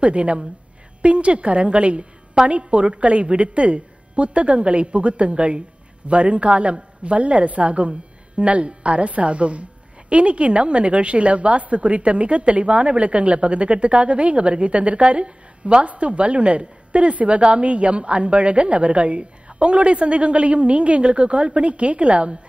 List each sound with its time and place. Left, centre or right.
0.0 s a woman's voice: right